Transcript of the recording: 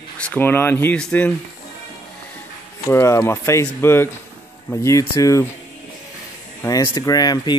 What's going on, Houston? For my Facebook, my YouTube, my Instagram people.